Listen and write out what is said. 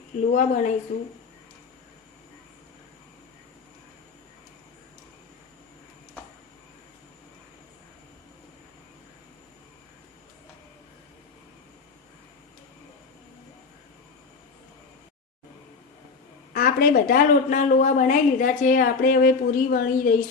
લુવા બનાવીશું. આપણે બધા લોટના લુવા બનાવી લીધા છે. આપણે હવે પૂરી વણી દઈશું.